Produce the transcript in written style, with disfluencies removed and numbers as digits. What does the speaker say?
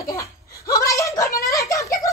के है। हमरा एहन घर में नहीं रह के हम केकरो।